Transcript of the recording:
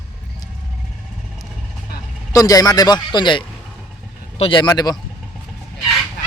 ต้นใหญ่มัดได้บ่ต้นใหญ่ ต้นใหญ่มัดได้บ่